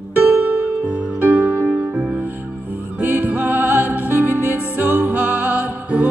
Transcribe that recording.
Ain't it hard keeping it so hard?